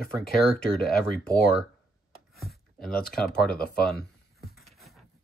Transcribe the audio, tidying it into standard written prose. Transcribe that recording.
Different character to every pour, and that's kind of part of the fun.